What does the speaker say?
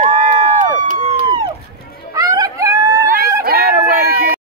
Nice job, Ty.